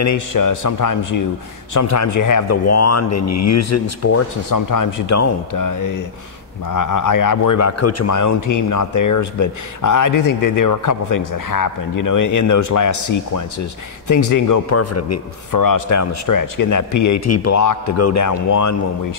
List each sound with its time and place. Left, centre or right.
0.0 s a man's voice: left
4.5 s a man's voice: left
15.5 s speech: left